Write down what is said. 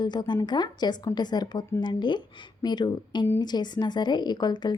కనుక చేసుకుంటే సరిపోతుందండి. మీరు ఎన్ని చేసినా సరే ఈ కొలతలు.